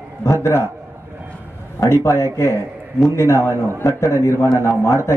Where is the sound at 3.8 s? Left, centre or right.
Left.